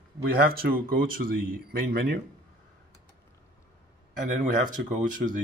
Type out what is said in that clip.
We have to go to the main menu, and then we have to go to the